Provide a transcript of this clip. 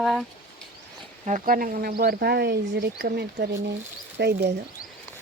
હા, કોને કોને બોર ભાવે એ જરીક કમેન્ટ કરીને કહી દેજો.